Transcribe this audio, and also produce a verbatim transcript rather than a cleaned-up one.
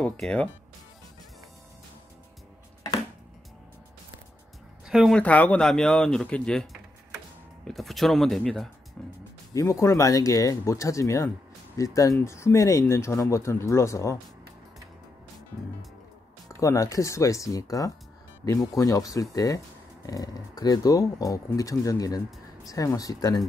볼게요. 사용을 다 하고 나면 이렇게 이제 여기다 붙여놓으면 됩니다. 리모컨을 만약에 못 찾으면 일단 후면에 있는 전원 버튼 눌러서 음, 끄거나 켤 수가 있으니까 리모컨이 없을 때 그래도 공기청정기는 사용할 수 있다는.